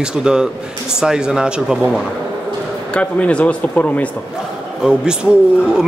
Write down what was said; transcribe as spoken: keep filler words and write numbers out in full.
Smislu, da vsaj izenačili pa bomo. No. Kaj pomeni za vas to prvo mesto? V bistvu.